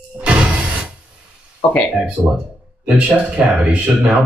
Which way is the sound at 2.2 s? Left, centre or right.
Right.